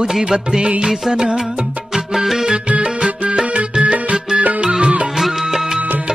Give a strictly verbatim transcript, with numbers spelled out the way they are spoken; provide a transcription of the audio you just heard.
ஜீவத்தே ஈசனா.